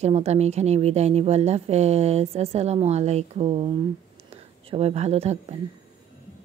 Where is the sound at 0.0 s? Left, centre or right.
Right.